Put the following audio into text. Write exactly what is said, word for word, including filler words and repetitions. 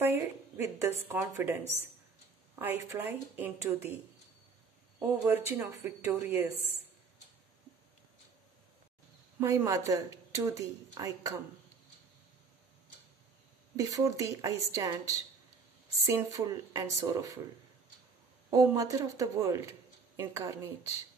Inspired with this confidence, I fly into thee, O Virgin of Victorious. My Mother, to thee I come. Before thee I stand, sinful and sorrowful. O Mother of the World incarnate.